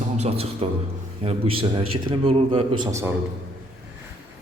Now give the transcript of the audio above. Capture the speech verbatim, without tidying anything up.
Hamısı açıqdadır. Yəni bu hissə hərəkət eləmək olur və öz hasarıdır.